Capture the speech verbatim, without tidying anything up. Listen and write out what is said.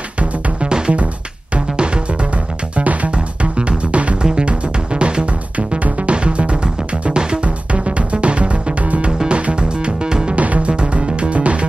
(no speech)